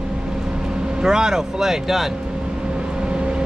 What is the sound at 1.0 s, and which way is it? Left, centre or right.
Speech, centre.